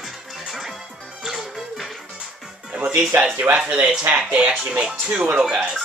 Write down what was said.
And what these guys do, after they attack, they actually make two little guys.